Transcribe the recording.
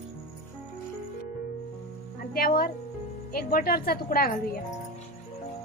आणि त्यावर एक बटरचा तुकडा घालूया.